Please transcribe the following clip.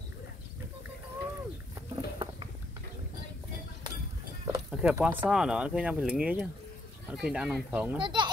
អត់ឃើញពណ៌សណអត់ឃើញតាំងពីល្ងាចអត់ឃើញដាក់ក្នុងត្រង់។